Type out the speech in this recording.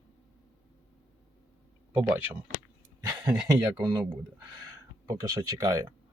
Побачимо, як воно буде. Поки що чекаю.